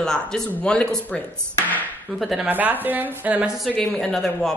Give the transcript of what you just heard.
A lot, just one little spritz. I'm gonna put that in my bathroom. And then my sister gave me another wall.